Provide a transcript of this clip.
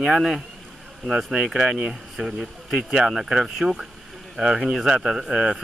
У нас на екрані сьогодні Тетяна Кравчук, організатор.